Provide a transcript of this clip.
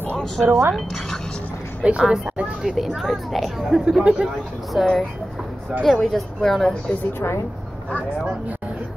Little one. Leisha decided to do the intro today. So, yeah, we're on a busy train.